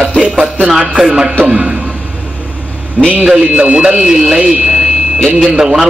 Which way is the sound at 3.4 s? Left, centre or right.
Right.